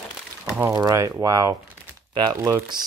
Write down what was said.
All right, wow. That looks